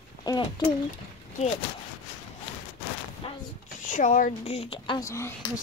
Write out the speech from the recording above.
And it didn't get as charged as I was.